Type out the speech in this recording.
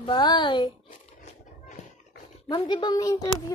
Bye. Ma'am, di ba may interview?